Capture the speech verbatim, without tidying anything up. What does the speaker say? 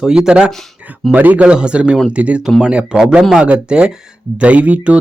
So ಈ ಥರ ಮರಿಗಳು ಹಸಿರು ಮೇವನ್ನು ತಿಂದರೆ ತುಂಬಾ ಪ್ರಾಬ್ಲಮ್ ಆಗುತ್ತೆ. ದಯವಿಟ್ಟು.